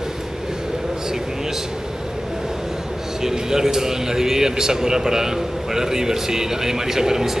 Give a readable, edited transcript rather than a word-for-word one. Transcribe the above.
Si, ¿cómo es? Si el árbitro en la dividida empieza a cobrar para River, si hay amarilla para Municipal.